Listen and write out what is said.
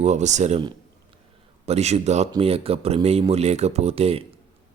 అవసరం. పరిశుద్ధాత్మ యొక్క ప్రమేయము లేకపోతే.